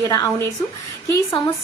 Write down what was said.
लिएर आउनेछु। केही समस्या।